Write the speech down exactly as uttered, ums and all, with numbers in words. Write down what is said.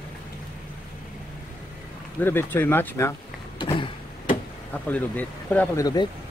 A little bit too much now. Up a little bit. Put up a little bit.